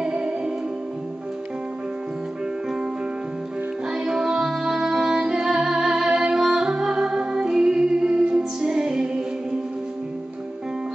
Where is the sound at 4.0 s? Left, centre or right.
Centre.